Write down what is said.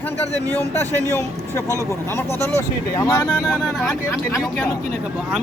এখানকার যে নিয়মটা, সে নিয়ম সে ফলো করুক। আমার কথা হলো সেটাই। না না না না, আমি কেন কিনে খাবো? আমি।